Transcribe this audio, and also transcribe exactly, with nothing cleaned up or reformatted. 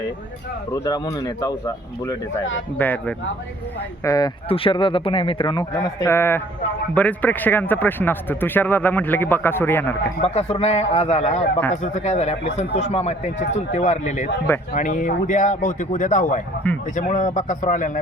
रुद्रा म्हणून आहे चौसा, बुलेट आहे. बर बर अ, तुषार दादा पण आहे मित्रांनो. नमस्ते. अ, बरेच प्रेक्षकांचा प्रश्न असतो, तुषार दादा म्हटलं की बकासूर येणार का? बकासूर नाही आज आला. बकासूरचं काय झालं, आपले संतोष मामा आहेत, त्यांचे चुलते वारलेले आहेत. बर. आणि उद्या बहुतेक उद्या दहावा आहे, हम्म. त्याच्यामुळं बकासूर आलेला नाही.